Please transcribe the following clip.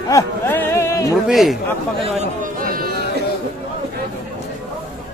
মুরব্বী।